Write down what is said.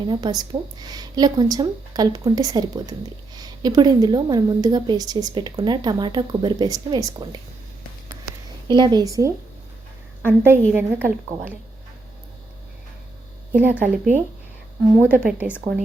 పసుపు ఇలా కొంచెం కలుపుకుంటే సరిపోతుంది. ఇప్పుడు ఇందులో మనం ముందుగా పేస్ట్ చేసి పెట్టుకున్న టమాటా కొబ్బరి పేస్ట్ని వేసుకోండి. ఇలా వేసి అంతా ఈవెన్గా కలుపుకోవాలి. ఇలా కలిపి మూత పెట్టేసుకొని.